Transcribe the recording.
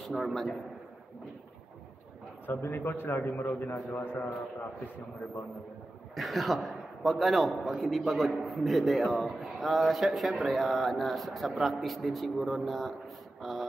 Norman. Sabi ni Coach, lagi mo raw ginagawa sa practice yung rebound na gano'n. Pag hindi pagod. Hindi, oh. Syempre, sa practice din siguro na.